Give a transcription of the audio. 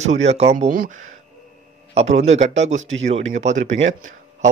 சூர்யா காம்போவும் அப்புறம் வந்து கட்டா குஸ்தி ஹீரோ நீங்கள் பார்த்துருப்பீங்க.